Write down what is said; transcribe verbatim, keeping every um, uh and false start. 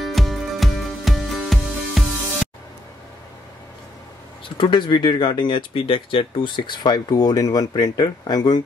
So today's video regarding H P DeskJet two six five two all-in-one printer. I'm going